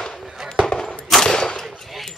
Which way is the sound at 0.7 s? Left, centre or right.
Left.